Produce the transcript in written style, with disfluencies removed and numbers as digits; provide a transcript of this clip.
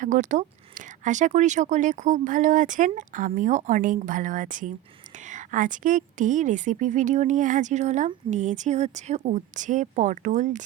স্বাগত। আশা করি সকলে খুব ভালো আছেন, আমিও অনেক ভালো আছি। আজকে একটি রেসিপি ভিডিও নিয়ে হাজির হলাম। নিয়েছি হচ্ছে উচ্ছে, পটল,